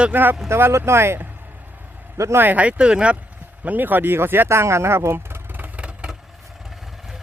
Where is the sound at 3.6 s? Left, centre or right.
Right.